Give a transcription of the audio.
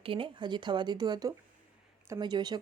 ઢાંકીને હજી થવા દીધું હતું. તમે જોઈ શકો.